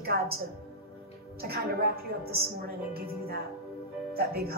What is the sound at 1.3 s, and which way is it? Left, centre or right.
A woman's voice, right.